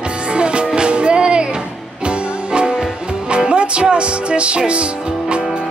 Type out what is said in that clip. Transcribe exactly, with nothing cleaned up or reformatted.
Someday. My trust issues.